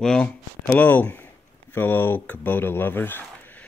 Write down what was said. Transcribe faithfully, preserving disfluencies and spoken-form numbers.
Well, hello, fellow Kubota lovers.